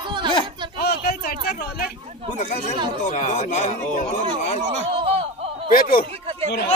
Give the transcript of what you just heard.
Kal char char rawh le. Hun a kal zel tawp dawn nai, tawp dawn nai. Petro.